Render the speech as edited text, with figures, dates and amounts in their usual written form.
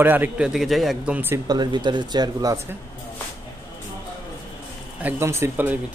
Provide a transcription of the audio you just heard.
পরে আরেকটু এদিকে যাই, একদম সিম্পলের ভিতরে চেয়ারগুলো আছে, একদম সিম্পলের ভিতরে।